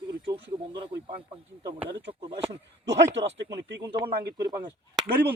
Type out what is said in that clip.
করি চৌশির বন্দনা করি পাং পাং চিন্তা ডালে চক্র বাসন দোহাই তো রাষ্ট্রিক মনি পিগুন যেমন নাঙ্গিত করে পাঙ্গাস মেরি।